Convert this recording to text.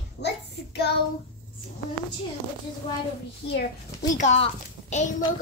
Let's go to room 2, which is right over here. We got a logo.